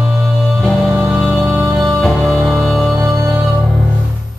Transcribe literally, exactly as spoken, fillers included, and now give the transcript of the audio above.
(no speech)